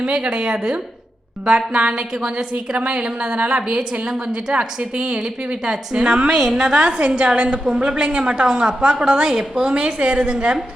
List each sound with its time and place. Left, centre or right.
0.0 s a woman's voice: right
3.3 s a woman's voice: right
5.6 s a woman's voice: centre
6.0 s a woman's voice: right
9.7 s a woman's voice: right